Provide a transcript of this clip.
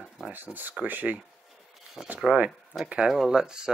Nice and squishy. That's great. Okay, well let's